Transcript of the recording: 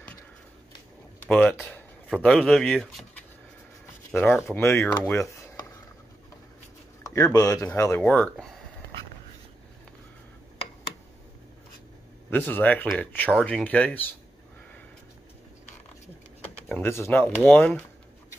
But for those of you that aren't familiar with earbuds and how they work, this is actually a charging case. And this is not one.